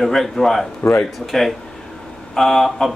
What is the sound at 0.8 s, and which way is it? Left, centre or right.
Speech, left.